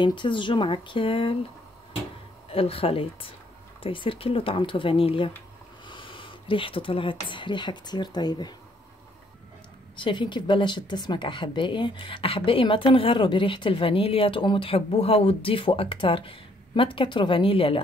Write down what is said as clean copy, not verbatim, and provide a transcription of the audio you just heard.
يمتزجوا مع كل الخليط تيصير كله طعمته فانيليا. ريحته طلعت ريحة كتير طيبة. شايفين كيف بلشت تسمك أحبائي؟ أحبائي ما تنغروا بريحة الفانيليا تقوموا تحبوها وتضيفوا أكتر، ما تكتروا فانيليا.